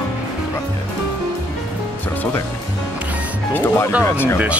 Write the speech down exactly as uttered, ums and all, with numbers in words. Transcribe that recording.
とかって。そりゃそうだよね。どうなんでし